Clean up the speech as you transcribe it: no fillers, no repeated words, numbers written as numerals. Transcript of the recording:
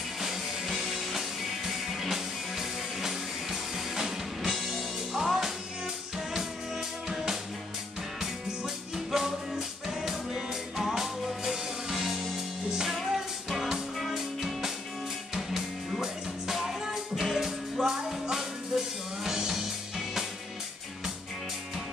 Hey, are you sailing? This leaky boat is failing all of the time. It sure is fine. Raisins fried and baked right under the sun.